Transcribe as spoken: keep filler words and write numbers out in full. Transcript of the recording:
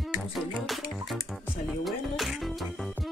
El otro salió bueno.